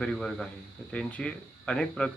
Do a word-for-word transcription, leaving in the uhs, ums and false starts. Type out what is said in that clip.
वर्ग आहे, तर त्यांची अनेक प्रकार.